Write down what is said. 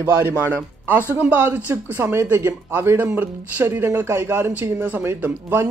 അനിവാര്യമാണ്. അസുഖം ബാധിച്ച സമയത്തേക്കും അവയുടെ മൃതശരീരങ്ങൾ കൈകാര്യം ചെയ്യുന്ന സമയത്തും.